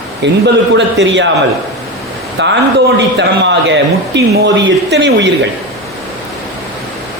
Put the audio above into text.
என்பது கூட தெரியாமல் தான் தோண்டித்தனமாக முட்டி மோதி எத்தனை உயிர்கள்.